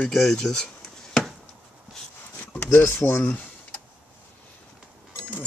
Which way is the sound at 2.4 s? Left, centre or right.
Left.